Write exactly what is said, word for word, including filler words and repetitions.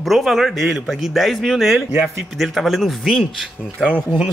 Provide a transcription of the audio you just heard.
O valor dele. Eu paguei dez mil nele e a F I P dele tá valendo vinte. Então o Uno